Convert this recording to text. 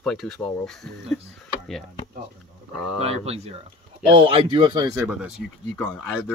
Playing 2 Small World. Yeah. Now you're playing 0. Yeah. Oh, I do have something to say about this. You keep going.